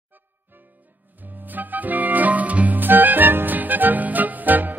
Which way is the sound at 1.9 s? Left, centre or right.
Right.